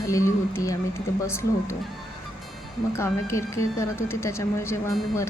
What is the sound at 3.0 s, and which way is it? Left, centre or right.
A woman's voice, centre.